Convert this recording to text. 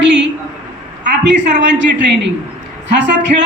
आपली सर्वांची ट्रेनिंग हसत खेळत.